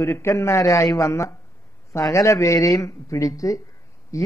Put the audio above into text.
ഗുരുക്കന്മാരായി വന്ന സകല പേരെയും പിടിച്ച് ഈ